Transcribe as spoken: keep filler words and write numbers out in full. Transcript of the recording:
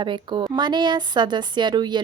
ಬೇಕು. ಮನೆಯ ಸದಸ್ಯರು.